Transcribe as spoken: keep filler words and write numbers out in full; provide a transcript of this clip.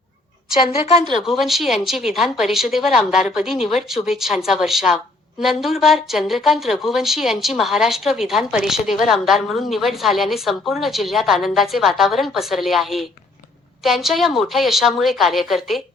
चंद्रकांत रघुवंशी यांची विधान परिषदेवर आमदारपदी निवड, शुभेच्छांचा वर्षाव. नंदुरबार. चंद्रकांत रघुवंशी यांची महाराष्ट्र विधान परिषदेवर आमदार म्हणून निवड झाल्याने संपूर्ण जिल्ह्यात आनंदाचे वातावरण पसरले आहे. त्यांच्या या मोठ्या यशामुळे कार्यकर्ते.